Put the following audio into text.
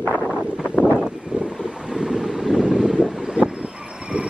(no speech)